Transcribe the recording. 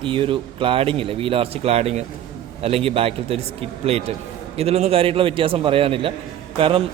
ഈ ഒരു ക്ലാഡിങ്ങില്ലേ, wheel arch cladding അല്ലെങ്കിൽ ബാക്കിലത്തെ ഒരു സ്കിഡ് പ്ലേറ്റ്, ഇതിലൊന്നും കാര്യമായിട്ടുള്ള വ്യത്യാസം പറയാനില്ല. കാരണം